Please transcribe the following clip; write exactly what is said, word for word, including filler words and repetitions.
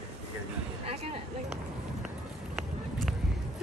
I gotta like.